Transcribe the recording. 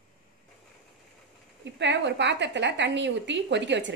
இப்போ ஒரு பாத்திரத்தில் தண்ணி ஊற்றி கொதிக்க வச்சிருக்கேன்.